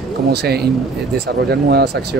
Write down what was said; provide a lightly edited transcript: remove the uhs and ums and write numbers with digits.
Cómo se desarrollan nuevas acciones.